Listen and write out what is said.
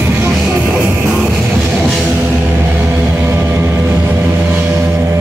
(no speech)